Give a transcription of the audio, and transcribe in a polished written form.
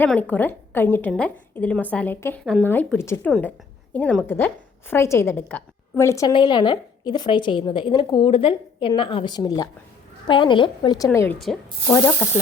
അരമണിക്കൂർ കഴിഞ്ഞിട്ടുണ്ട്. ഇതിൽ മസാലയൊക്കെ നന്നായി പിടിച്ചിട്ടുണ്ട്. ഇനി നമുക്കിത് ഫ്രൈ ചെയ്തെടുക്കാം. വെളിച്ചെണ്ണയിലാണ് ഇത് ഫ്രൈ ചെയ്യുന്നത്. ഇതിന് കൂടുതൽ എണ്ണ ആവശ്യമില്ല. പാനിൽ വെളിച്ചെണ്ണയൊഴിച്ച് ഓരോ കഷ്ണം.